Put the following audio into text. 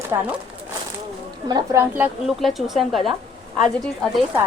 మన ఫ్రంట్ లుక్లో చూసాం కదా, as it is అదే.